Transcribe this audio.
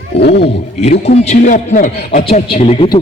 ও, এরকম ছেলে আপনার। আচ্ছা, ছেলেকে তো।